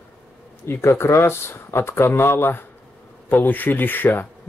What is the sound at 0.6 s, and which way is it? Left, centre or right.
Speech, left.